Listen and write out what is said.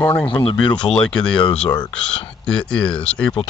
Morning from the beautiful Lake of the Ozarks. It is April